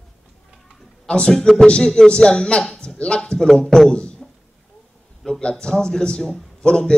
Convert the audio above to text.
Ensuite, le péché est aussi un acte, l'acte que l'on pose. Donc la transgression volontaire.